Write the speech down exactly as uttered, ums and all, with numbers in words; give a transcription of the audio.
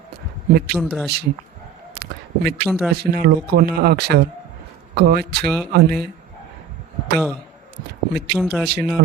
મિથુન રાશિ. મિથુન રાશિના લોકોના અક્ષર ક, છ અને ધ. મિથુન રાશિના.